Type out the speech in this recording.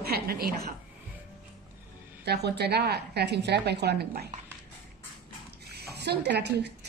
แผ่นนั่นเองนะครับ แต่ละคนจะได้แต่ละทีมจะได้ไปคนละหนึ่งใบ ซึ่งแต่ละทีม